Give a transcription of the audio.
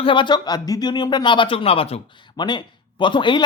হ্যাঁবাচক, আর দ্বিতীয় নিয়মটা নাবাচক নাবাচক। মানে প্রথম এই।